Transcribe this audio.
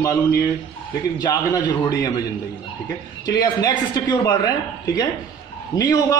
मालूम नहीं है, लेकिन जागना जरूरी है हमें जिंदगी में, ठीक है। चलिए नेक्स्ट स्टेप की ओर बढ़ रहे हैं, ठीक है। नहीं होगा।